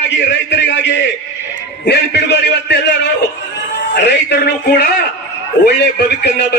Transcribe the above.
ರೈತರಿಗಾಗಿ ನೆನ್ಪಿಡ್ಕೋರಿ. ಇವತ್ತೆಲ್ಲರೂ ರೈತರನ್ನು ಕೂಡ ಒಳ್ಳೆ ಬದುಕನ್ನ.